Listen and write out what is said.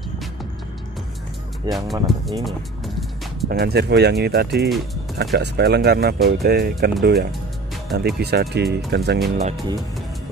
Yang mana ini? Dengan servo yang ini tadi agak sepeleng karena bautnya kendo ya. Nanti bisa dikencengin lagi.